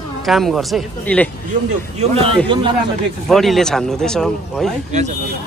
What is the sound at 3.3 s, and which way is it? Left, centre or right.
Speech, centre.